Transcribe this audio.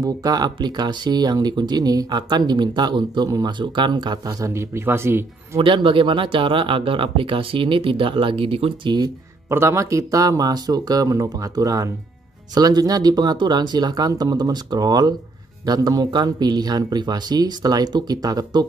Buka aplikasi yang dikunci ini akan diminta untuk memasukkan kata sandi privasi. Kemudian bagaimana cara agar aplikasi ini tidak lagi dikunci? Pertama kita masuk ke menu pengaturan. Selanjutnya di pengaturan silahkan teman-teman scroll dan temukan pilihan privasi. Setelah itu kita ketuk.